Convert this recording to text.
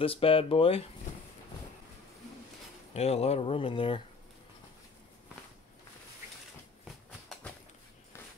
This bad boy. Yeah, a lot of room in there.